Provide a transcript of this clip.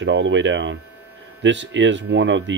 It all the way down. This is one of the